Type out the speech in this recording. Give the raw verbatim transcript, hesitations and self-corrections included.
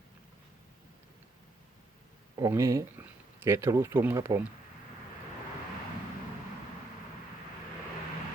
องค์นี้ เกศทะลุซุ้มครับผม